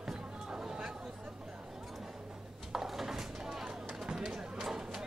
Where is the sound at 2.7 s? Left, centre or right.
Centre.